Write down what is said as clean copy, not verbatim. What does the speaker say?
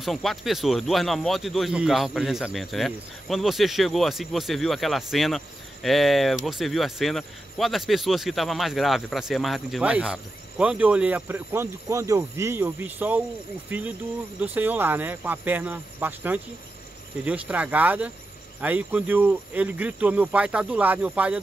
São quatro pessoas, duas na moto e dois no carro, presencialmente, né? Isso. Quando você chegou assim, que você viu aquela cena, você viu a cena, qual das pessoas que estava mais grave para ser mais atendida mais rápido? Quando eu olhei, quando eu vi só o filho do senhor lá, né? Com a perna bastante, entendeu? Estragada. Aí quando ele gritou, meu pai tá do lado, meu pai.